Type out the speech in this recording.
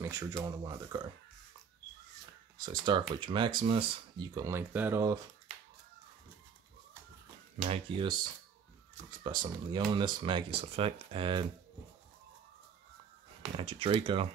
Make sure you're drawing the one other card. So I start off with your Maximus. You can link that off. Magius, Specimen Leonis, Magius effect, add Magic Draco.